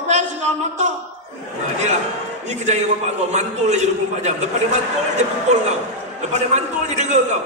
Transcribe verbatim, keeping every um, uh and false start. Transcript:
Dengan mata. Ha, ni lah. Ni kerjaya bapak kau, mantul je dua puluh empat jam. Lepas dia mantul, dia pukul kau. Lepas dia mantul, dia dera kau.